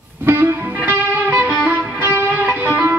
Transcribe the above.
(no speech)